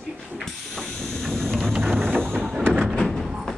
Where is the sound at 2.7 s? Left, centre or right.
Centre.